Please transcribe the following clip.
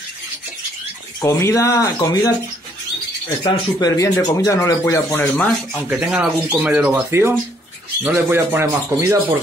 Comida, están súper bien de comida, no les voy a poner más, aunque tengan algún comedero vacío, no les voy a poner más comida.